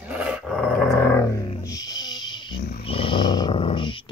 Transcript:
Shh.